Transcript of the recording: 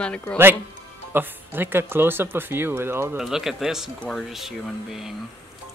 Like a close-up of you with all the... Look at this gorgeous human being.